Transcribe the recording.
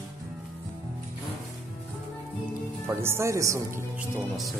Полистай рисунки, что у нас.